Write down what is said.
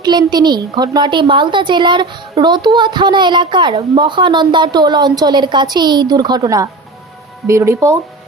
উঠলেন তিনি। ঘটনাটি মালদা জেলার রতুয়া থানা এলাকার মহানন্দা টোল অঞ্চলের কাছে এই দুর্ঘটনা। Bureau report,